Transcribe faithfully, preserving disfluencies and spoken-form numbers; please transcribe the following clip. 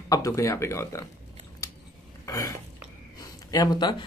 अब देखो यहाँ पे क्या होता है, यहाँ होता है।